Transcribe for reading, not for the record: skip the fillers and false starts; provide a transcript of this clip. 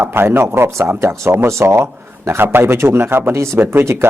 ภายนอกรอบ 3 จากสมศนะครับไปประชุมนะครับวันที่ 11 พฤศจิกา